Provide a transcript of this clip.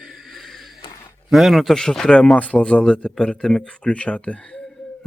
Наверно, то, що треба масло залити перед тим, як включати.